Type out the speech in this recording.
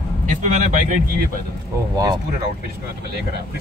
इस पे मैंने बाइक राइड की हुई है by the way. ओह वाह। इस पूरे राउट पे जिसमें मैं तुम्हें लेकर आया।